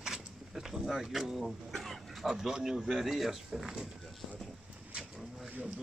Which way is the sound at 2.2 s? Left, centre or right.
Centre.